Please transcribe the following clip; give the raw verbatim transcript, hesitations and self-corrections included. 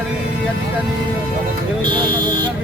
या ठिकाणी बेरोजगारांना रोजगार.